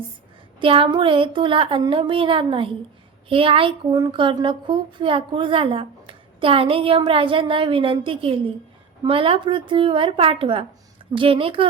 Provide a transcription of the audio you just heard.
त्यामुळे तुला अन्न मिळणार नाही. हे ऐकून कर्ण खूप व्याकुळ झाला. त्याने यमराजांना विनंती केली, मला पृथ्वीवर पाठवा, जेणेकरून.